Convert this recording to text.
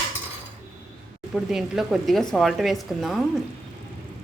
ఇప్పుడు దీంట్లో కొద్దిగా సాల్ట్ వేసుకుందాం.